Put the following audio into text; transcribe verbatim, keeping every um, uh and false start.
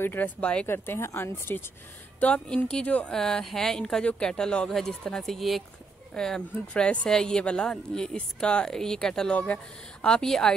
Dress bye करते हैं unstitch, तो आप इनकी जो है, इनका जो कैटलॉग है, जिस तरह से ये एक ड्रेस है ये वाला, ये इसका ये कैटलॉग है, आप ये।